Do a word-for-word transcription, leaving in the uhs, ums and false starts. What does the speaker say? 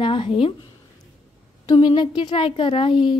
आहे. तुम्ही नक्की ट्राय करा ही.